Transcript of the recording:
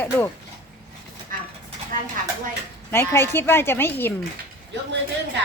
ลูก อ่ะทานผักด้วย ไหนใครคิดว่าจะไม่อิ่ม ยกมือขึ้นค่ะ